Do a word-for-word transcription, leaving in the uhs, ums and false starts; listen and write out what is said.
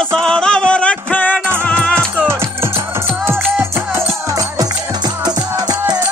साढ़ा वो रखना।